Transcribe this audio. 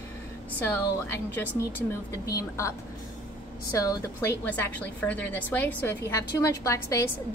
So I just need to move the beam up. So the plate was actually further this way. So if you have too much black space,